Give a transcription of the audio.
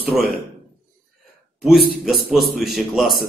Строя. Пусть господствующие классы.